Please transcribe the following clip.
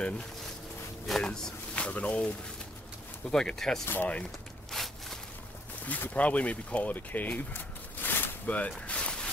Is of an old, looked like a test mine. You could probably maybe call it a cave, but.